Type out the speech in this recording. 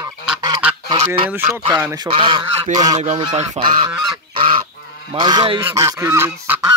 Estão querendo chocar, né? Chocar a perna, igual meu pai fala. Mas é isso, meus queridos.